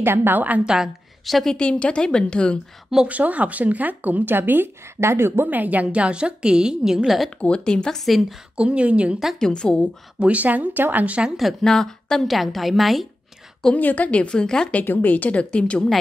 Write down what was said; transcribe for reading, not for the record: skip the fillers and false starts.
Đảm bảo an toàn. Sau khi tiêm cháu thấy bình thường, một số học sinh khác cũng cho biết đã được bố mẹ dặn dò rất kỹ những lợi ích của tiêm vaccine cũng như những tác dụng phụ. Buổi sáng cháu ăn sáng thật no, tâm trạng thoải mái. Cũng như các địa phương khác để chuẩn bị cho đợt tiêm chủng này.